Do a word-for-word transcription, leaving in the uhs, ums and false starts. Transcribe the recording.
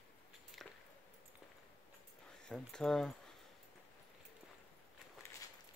Center.